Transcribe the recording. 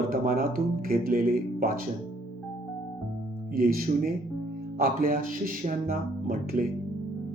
वर्तमानातून घेतलेले वाचन. येशूने आपल्या शिष्यांना म्हटले.